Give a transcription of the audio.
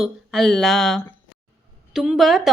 ಅಲ್ಲ. ತುಂಬ.